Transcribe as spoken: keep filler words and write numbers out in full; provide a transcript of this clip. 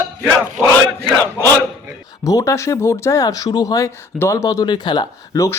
Vote আসে, vote যায়, আর শুরু হয় দল বদলের খেলা। লোক।